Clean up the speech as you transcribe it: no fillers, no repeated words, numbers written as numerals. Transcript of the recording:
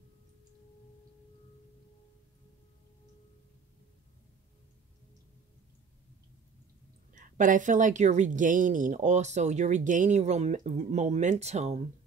But I feel like you're regaining also, you're regaining momentum.